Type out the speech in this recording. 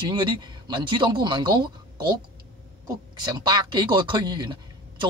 選嗰啲民主黨、公民黨嗰成百幾個區議員啊，做。